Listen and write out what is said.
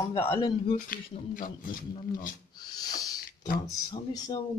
Haben wir alle einen höflichen Umgang miteinander. Das habe ich selber.